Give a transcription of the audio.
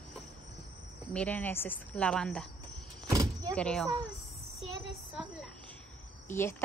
Miren, esa es lavanda, creo. Y esta.